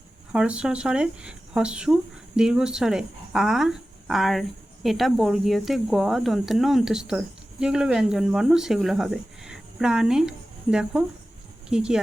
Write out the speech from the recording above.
হ্রস্বস্বরে হস্যু, দীর্ঘস্বরে আ, আর এটা বর্গীয়তে গ, দন্তেন্ন, অন্তঃস্থ, যেগুলো ব্যঞ্জন বর্ণ সেগুলো হবে। প্রাণে দেখো কি কি।